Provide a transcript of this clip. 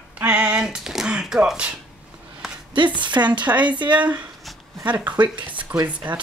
And I got this Fantasia. I had a quick squiz out.